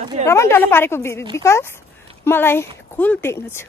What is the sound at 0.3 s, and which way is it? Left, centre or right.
Speech, centre.